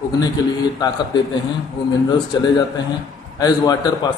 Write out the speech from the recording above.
उगने के लिए ताकत देते हैं, वो मिनरल्स चले जाते हैं। As water.